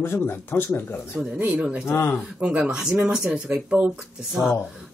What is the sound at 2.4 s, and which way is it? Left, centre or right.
Speech, centre.